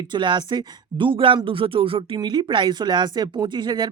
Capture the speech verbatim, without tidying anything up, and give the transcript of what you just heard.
চলে আসছে দু গ্রাম দুশো চৌষট্টি মিলি, প্রাইস চলে আসছে পঁচিশ হাজার।